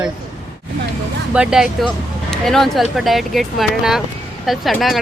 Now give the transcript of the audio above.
Birthday ಆಯಿತು, ಏನೋ ಒಂದು ಸ್ವಲ್ಪ ಡಯಟ್ ಗೇಟ್ ಮಾಡೋಣ, ಸ್ವಲ್ಪ ಸಣ್ಣ.